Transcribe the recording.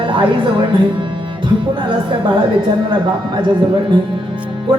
आई जवळ नाही. थकून आलास का बाळा विचारणारा बाप माझ्या जवळ नाही. कोण?